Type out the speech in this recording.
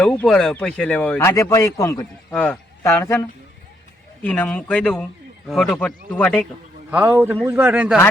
જવું પડે પૈસા લેવા હોય. હા, તે પછી એક કામ કરજે. હા. તાણ છે ને એને હું કહી દઉં, ફટોફટ તું વાટે. હા, તો હું જ વાટે. હા.